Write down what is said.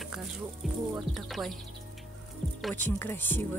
Покажу. Вот такой очень красивый.